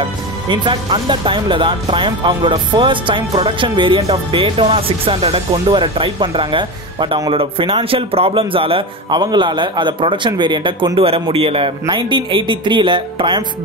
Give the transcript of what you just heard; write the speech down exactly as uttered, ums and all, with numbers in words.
In fact அந்த டைம்ல தான் ட்ரையம்ப் அவங்களோட first time production variant of Daytona six ஹண்ட்ரடை கொண்டு வர ட்ரை பண்றாங்க. பட் அவங்களோட ஃபினான்ஷியல் ப்ராப்ளம்ஸால அவங்களால அதை ப்ரொடக்ஷன் வேரியண்ட்டை கொண்டு வர முடியல. நைன்டீன் எயிட்டி த்ரீல ட்ரையம்ப்.